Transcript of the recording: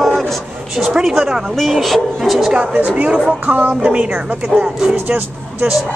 Dogs. She's pretty good on a leash, and she's got this beautiful, calm demeanor. Look at that. She's just